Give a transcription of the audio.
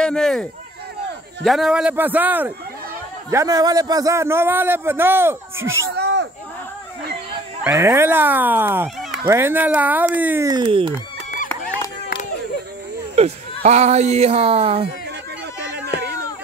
Viene. Ya no vale pasar. Ya no vale pasar. No vale. No. ¡Ela! Buena la Abby. Ay, hija.